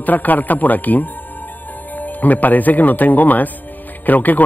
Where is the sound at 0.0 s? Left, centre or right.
Left.